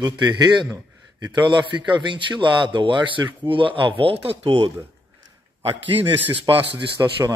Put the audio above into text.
Do terreno, então ela fica ventilada, o ar circula a volta toda. Aqui nesse espaço de estacionamento.